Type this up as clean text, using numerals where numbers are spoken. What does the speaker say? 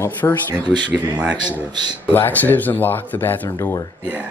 Up first? I think we should give him laxatives. Laxatives and lock the bathroom door. Yeah.